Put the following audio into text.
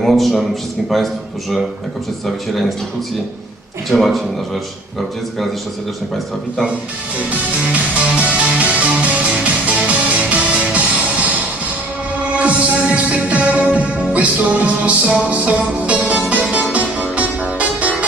Najmłodszym, wszystkim Państwu, którzy jako przedstawiciele instytucji działacie na rzecz praw dziecka. Raz jeszcze serdecznie Państwa witam. Cosa mi aspettavo? Questo non lo so.